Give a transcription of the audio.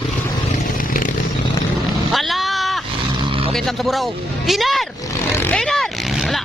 Ala! Okay, Sam sa Buraw. Iner! Iner! Wala.